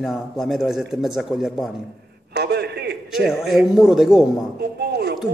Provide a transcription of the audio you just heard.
La metro alle 7:30 con gli Albani. Vabbè, sì. Cioè, è un muro di gomma. Un muro. Tu.